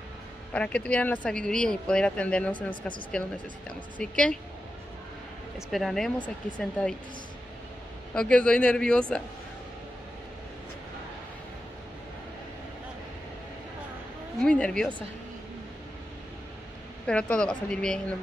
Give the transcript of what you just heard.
Para que tuvieran la sabiduría y poder atendernos en los casos que lo necesitamos. Así que esperaremos aquí sentaditos. Aunque estoy nerviosa. Muy nerviosa. Pero todo va a salir bien en nombre.